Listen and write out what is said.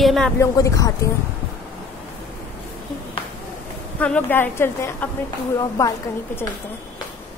ये मैं आप लोगों को दिखाती हूँ। हम लोग डायरेक्ट चलते हैं अपने tour of balcony पे चलते हैं।